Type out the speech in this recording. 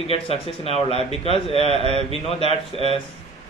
Get success in our life, because we know that